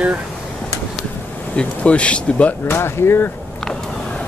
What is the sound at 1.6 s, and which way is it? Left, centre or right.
Speech, left.